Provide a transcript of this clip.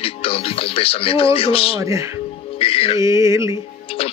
Meditando e com o pensamento em Deus. Glória. Guerreira, Ele.